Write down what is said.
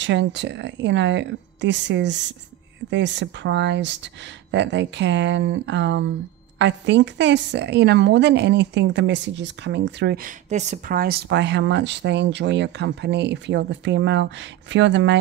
You know, this is, they're surprised that they can, I think there's, you know, more than anything, the message is coming through. They're surprised by how much they enjoy your company if you're the female. If you're the male,